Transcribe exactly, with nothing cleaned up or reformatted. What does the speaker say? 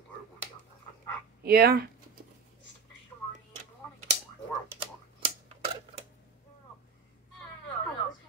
Yeah.